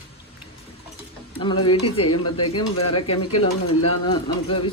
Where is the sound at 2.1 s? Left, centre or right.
Left.